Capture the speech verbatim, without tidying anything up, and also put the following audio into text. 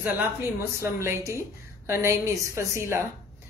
A lovely Muslim lady. Her name is Fazila.